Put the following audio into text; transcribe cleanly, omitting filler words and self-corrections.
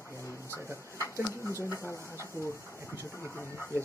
हेर्नुहुन्छ है त। Thank you, जय नेपाल। आजको एपिसोड यति नै।